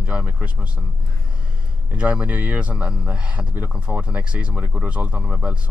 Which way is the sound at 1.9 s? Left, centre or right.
Centre.